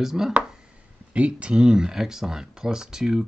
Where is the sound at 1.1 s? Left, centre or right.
Right.